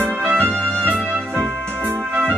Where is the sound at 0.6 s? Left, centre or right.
Left.